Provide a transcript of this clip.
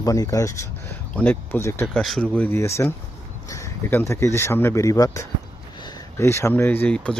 Company কাজ, অনেক প্রজেক্টের কাজ শুরু করে দিয়েছেন। এখান থেকে এই যে সামনে বেড়িবাঁধ, এই সামনে এই যে।